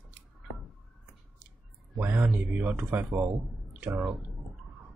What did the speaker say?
1ကနေပြီးတော့254ကိုကျွန်တော်တို့